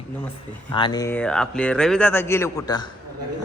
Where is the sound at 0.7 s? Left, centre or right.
Centre.